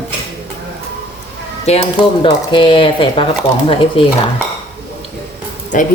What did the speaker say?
แกงส้มดอกแคใส่ปลากระป๋องค่ะ FC ค่ะ ใส่